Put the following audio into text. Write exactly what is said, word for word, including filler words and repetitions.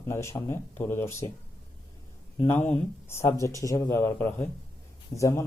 আপনাদের সামনে তুলে ধরছি। নাউন সাবজেক্ট হিসেবে ব্যবহার করা হয়, যেমন।